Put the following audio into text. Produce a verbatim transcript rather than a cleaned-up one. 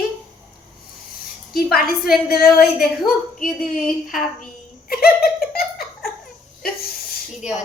কি পানিশমেন্ট দেবে ওই দেখুক, কি দিবি? খাবি। কি দেওয়া?